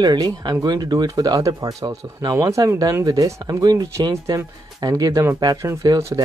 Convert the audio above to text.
Similarly, I'm going to do it for the other parts also. Now once I'm done with this, I'm going to change them and give them a pattern fill so that